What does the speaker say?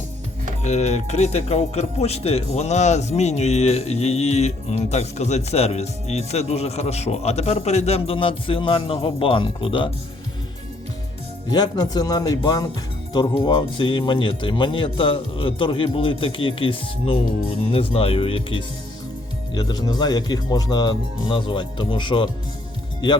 Критика Укрпочти, вона змінює її, так сказати, сервіс. І це дуже хорошо. А тепер перейдемо до Національного банку. Да? Як Національний банк торгував цією монетою? Монета, торги були такі якісь, ну, не знаю, якісь, я навіть не знаю, як їх можна назвати, тому що я